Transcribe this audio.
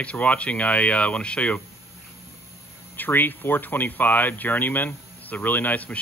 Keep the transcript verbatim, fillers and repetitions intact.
Thanks for watching. I uh, want to show you a Tree four twenty-five Journeyman. It's a really nice machine.